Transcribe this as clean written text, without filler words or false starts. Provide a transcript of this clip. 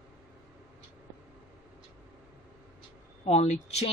Only change.